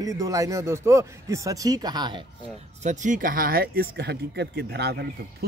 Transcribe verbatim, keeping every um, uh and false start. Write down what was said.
दो लाइनें दोस्तों कि सच ही कहा है, सच ही कहा है, इश्क हकीकत के धरातल पे।